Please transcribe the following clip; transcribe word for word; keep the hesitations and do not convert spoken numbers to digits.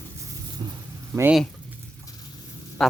Me.